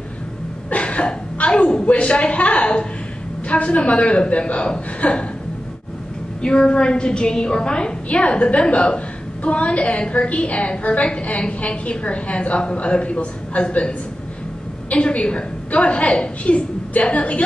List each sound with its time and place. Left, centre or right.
0.7 s a woman's voice: left
6.4 s a woman's voice: left